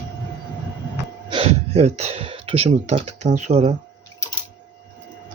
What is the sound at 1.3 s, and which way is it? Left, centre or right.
Computer keyboard, right.